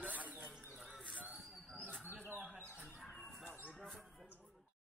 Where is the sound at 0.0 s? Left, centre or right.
Right.